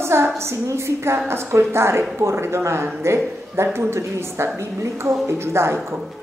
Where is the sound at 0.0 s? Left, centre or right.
Right.